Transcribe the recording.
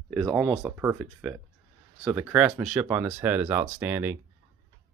Is almost a perfect fit. So the craftsmanship on this head is outstanding.